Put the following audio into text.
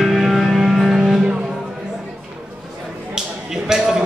Il pezzo di